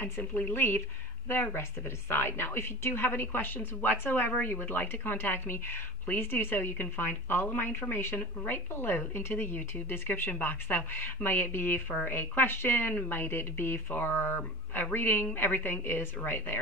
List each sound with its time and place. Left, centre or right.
0.0 s speech: left